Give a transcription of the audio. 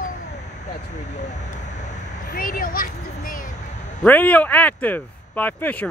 That's radioactive. Radioactive Man. Radioactive by Fisherman.